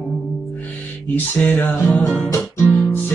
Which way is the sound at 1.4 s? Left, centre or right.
Left.